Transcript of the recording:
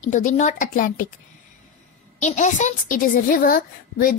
into the North Atlantic. In essence, it is a river with